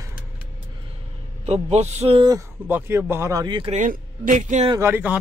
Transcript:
तो बस बाकी अब बाहर आ रही है क्रेन, देखते हैं गाड़ी कहाँ।